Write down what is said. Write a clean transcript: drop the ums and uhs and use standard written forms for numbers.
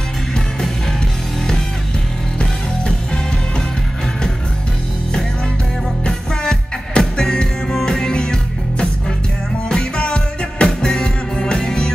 Se non bevo caffè è per te, amore mio. Se ascoltiamo Vivaldi è per te, amore mio.